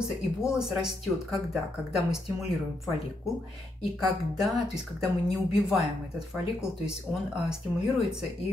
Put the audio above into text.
И волос растет когда? Когда мы стимулируем фолликул, и когда, то есть когда мы не убиваем этот фолликул, то есть он стимулируется и